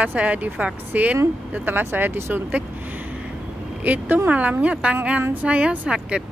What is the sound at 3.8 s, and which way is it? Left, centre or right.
A woman's voice, right.